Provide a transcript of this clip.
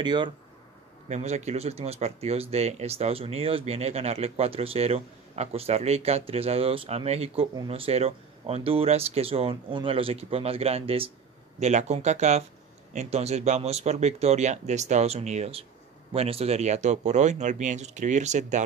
Vemos aquí los últimos partidos de Estados Unidos. Viene a ganarle 4-0 a Costa Rica, 3-2 a México, 1-0 a Honduras, que son uno de los equipos más grandes de la CONCACAF. Entonces vamos por victoria de Estados Unidos. Bueno, esto sería todo por hoy. No olviden suscribirse, dar